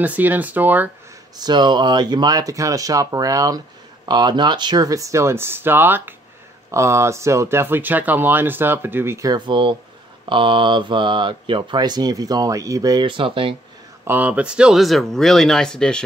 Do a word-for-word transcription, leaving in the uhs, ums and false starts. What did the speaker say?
To see it in store, so uh, you might have to kind of shop around. Uh, not sure if it's still in stock, uh, so definitely check online and stuff, but do be careful of uh, you know, pricing if you go on like eBay or something. Uh, but still, this is a really nice edition.